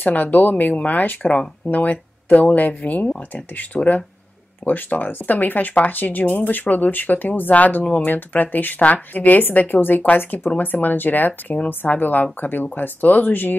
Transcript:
Condicionador meio máscara, ó, não é tão levinho, ó, tem a textura gostosa. Também faz parte de um dos produtos que eu tenho usado no momento pra testar. E esse daqui eu usei quase que por uma semana direto. Quem não sabe, eu lavo o cabelo quase todos os dias.